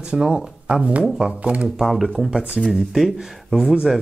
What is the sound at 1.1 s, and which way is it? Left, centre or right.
Speech, centre.